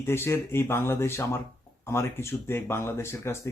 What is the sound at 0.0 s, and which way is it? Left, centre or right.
Speech, left.